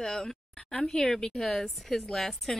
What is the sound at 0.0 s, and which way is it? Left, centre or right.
Speech, centre.